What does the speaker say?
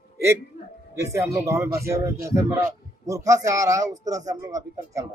एक जैसे हम लोग गाँव में बसे हुए, जैसे मेरा पुरखा से आ रहा है उस तरह से हम लोग अभी तक चल रहे हैं।